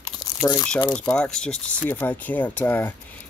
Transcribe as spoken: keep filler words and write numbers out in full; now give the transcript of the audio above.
Burning Shadows box just to see if I can't uh,